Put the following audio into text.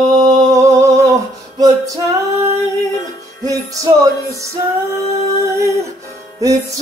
But time, it's on your side. It's